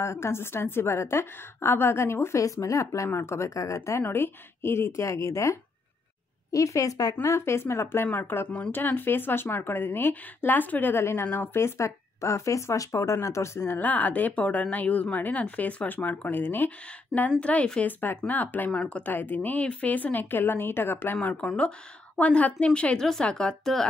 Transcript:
Consistency ಬರುತ್ತೆ. ಆವಾಗ ನೀವು ಫೇಸ್ ಮೇಲೆ ಅಪ್ಲೈ ಮಾಡ್ಕೋಬೇಕಾಗತ್ತೆ. ನೋಡಿ, ಈ ರೀತಿಯಾಗಿದೆ. ಈ ಫೇಸ್ ಪ್ಯಾಕ್ನ ಫೇಸ್ ಮೇಲೆ ಅಪ್ಲೈ ಮಾಡ್ಕೊಳ್ಳೋಕೆ ಮುಂಚೆ ನಾನು ಫೇಸ್ ವಾಶ್ ಮಾಡ್ಕೊಂಡಿದ್ದೀನಿ. ಲಾಸ್ಟ್ ವಿಡಿಯೋದಲ್ಲಿ ನಾನು ಫೇಸ್ ವಾಶ್ ಪೌಡರ್ನ ತೋರಿಸಿದ್ದೀನಲ್ಲ, ಅದೇ ಪೌಡರ್ನ ಯೂಸ್ ಮಾಡಿ ನಾನು ಫೇಸ್ ವಾಶ್ ಮಾಡ್ಕೊಂಡಿದ್ದೀನಿ. ನಂತರ ಈ ಫೇಸ್ ಪ್ಯಾಕ್ನ ಅಪ್ಲೈ ಮಾಡ್ಕೋತಾ ಇದ್ದೀನಿ. ಈ ಫೇಸು ನೆಕ್ಕೆಲ್ಲ ನೀಟಾಗಿ ಅಪ್ಲೈ ಮಾಡಿಕೊಂಡು ಒಂದು 10 ನಿಮಿಷ ಇದ್ದರೂ ಸಾಕು. 10.